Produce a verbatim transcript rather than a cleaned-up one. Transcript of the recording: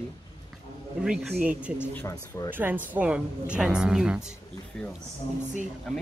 Recreate it. Transfer. Transform, transmute. You feel? You see?